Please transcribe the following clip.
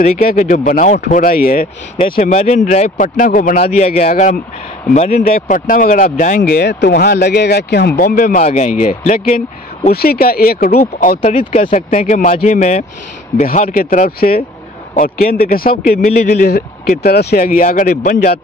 तरीके के जो बनावट हो रही है, जैसे मरीन ड्राइव पटना को बना दिया गया। अगर मरीन ड्राइव पटना में अगर आप जाएंगे तो वहाँ लगेगा कि हम बॉम्बे में आ गए, लेकिन उसी का एक रूप अवतरित कर सकते हैं कि माझी में बिहार के तरफ से और केंद्र के सबके मिली जुली की तरह से अगर बन जाता।